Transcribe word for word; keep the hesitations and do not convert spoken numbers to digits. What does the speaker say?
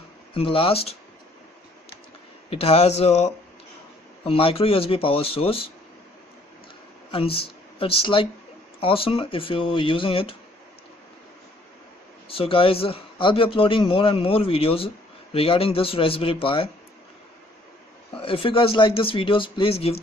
In the last, it has a, a micro U S B power source, and it's, it's like awesome if you're using it. So guys, I'll be uploading more and more videos regarding this Raspberry Pi. If you guys like this videos, please give